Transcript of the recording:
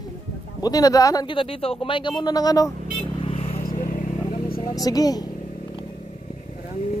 Buti nadaanan kita dito. Kumain ka muna ng ano. Sige. Parang.